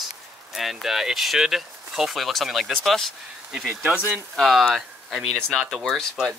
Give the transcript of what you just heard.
And it should hopefully look something like this bus. If it doesn't, I mean, it's not the worst, but